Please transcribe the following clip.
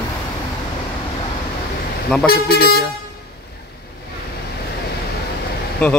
Nampak sepi guys ya.